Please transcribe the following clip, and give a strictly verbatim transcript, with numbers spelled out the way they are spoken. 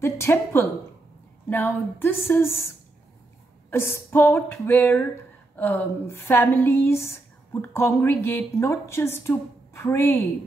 The temple. Now, this is a spot where um, families would congregate not just to pray.